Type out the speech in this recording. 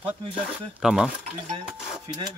Kapatmayacaktı. Tamam. Biz de file.